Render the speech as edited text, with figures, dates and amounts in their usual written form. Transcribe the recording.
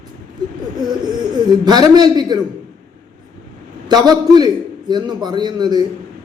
ഭരമേൽപ്പിക്കലും തവക്കുല് എന്ന് പറയുന്നത്.